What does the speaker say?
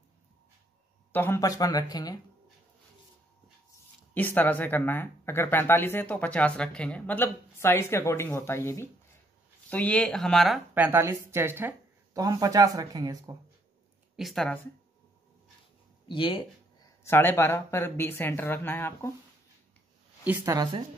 तो हम 55 रखेंगे। इस तरह से करना है। अगर 45 है तो 50 रखेंगे, मतलब साइज़ के अकॉर्डिंग होता है ये भी। तो ये हमारा 45 चेस्ट है तो हम 50 रखेंगे इसको इस तरह से। ये 12.5 पर भी सेंटर रखना है आपको इस तरह से।